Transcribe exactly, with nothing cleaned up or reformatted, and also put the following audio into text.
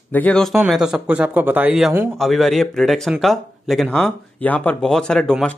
देखिए दोस्तों, मैं तो सब कुछ आपको बता ही दिया हूँ। अभी बारी है प्रिडिक्शन का, लेकिन हाँ, यहाँ पर बहुत सारे डोमेस्टिक।